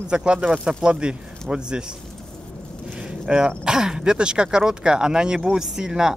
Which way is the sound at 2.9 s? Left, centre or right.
Centre.